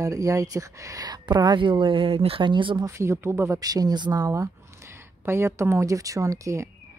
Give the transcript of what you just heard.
Я этих правил и механизмов Ютуба вообще не знала. Поэтому, девчонки,